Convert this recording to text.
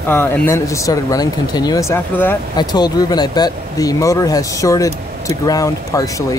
And then it just started running continuous after that. I told Ruben I bet the motor has shorted to ground partially.